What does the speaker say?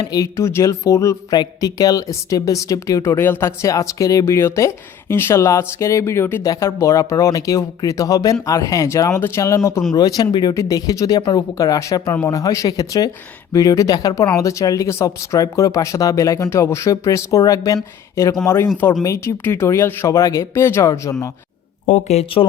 A to Z full practical step by step tutorial থাকছে আজকের এই ভিডিওতে। ইনশাল্লাহ আজকের এই ভিডিওটি দেখার পর আপনারা অনেকেই উপকৃত হবেন। আর হ্যাঁ, যারা আমাদের চ্যানেলে নতুন রয়েছেন, ভিডিওটি দেখে যদি আপনার উপকার আসে আপনার মনে হয়, সেক্ষেত্রে ভিডিওটি দেখার পর আমাদের চ্যানেলটিকে সাবস্ক্রাইব করে পাশে দেওয়া বেল আইকনটি অবশ্যই প্রেস করে রাখবেন এরকম আরও ইনফরমেটিভ টিউটোরিয়াল সবার আগে পেয়ে যাওয়ার জন্য। ওকে, চলুন।